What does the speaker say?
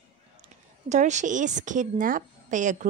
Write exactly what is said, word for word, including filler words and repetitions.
There she is kidnapped by a group.